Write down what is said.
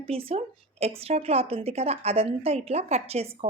పీసు extra cloth ఉంది కదా, అదంతా ఇట్లా కట్ చేసుకోవాలి.